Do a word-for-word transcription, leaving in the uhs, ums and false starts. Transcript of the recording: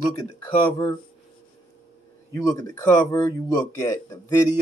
Look at the cover. You look at the cover. You look at the video.